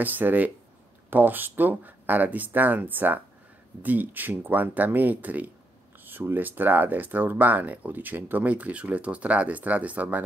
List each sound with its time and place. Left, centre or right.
0.0 s speech: right